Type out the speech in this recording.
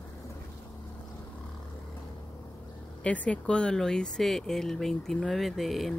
Ese acodo lo hice el 29 de